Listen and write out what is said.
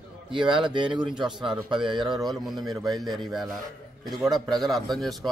ఈవేళ దేని గురించి వస్తున్నారు? 10-20 రోజుల ముందు మీరు బయలుదేరి ఈవేళ ఇది కూడా ప్రజలు అర్థం చేసుకోవాలి.